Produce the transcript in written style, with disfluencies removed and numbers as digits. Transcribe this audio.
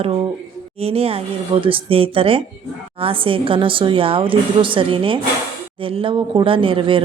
ಏನೇ ಆಗಿರ್ಬೋದು ಸ್ನೇಹಿತರೆ, ಆಸೆ ಕನಸು ಯಾವುದಿದ್ರೂ ಸರಿಯೇ, ಅದೆಲ್ಲವೂ ಕೂಡ ನೆರವೇರುತ್ತೆ.